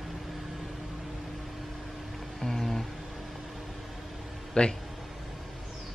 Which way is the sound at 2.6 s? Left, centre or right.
Centre.